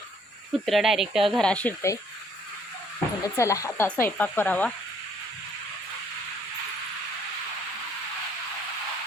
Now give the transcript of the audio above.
कुत्रं डायरेक्ट घरात शिरतंय. म्हणलं चला आता स्वयंपाक करावा.